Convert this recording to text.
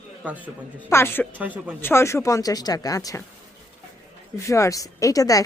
550। 500। 650। 650 টাকা। আচ্ছা ভিউয়ার্স, এইটা।